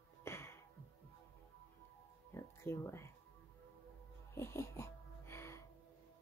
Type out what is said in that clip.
Not cute.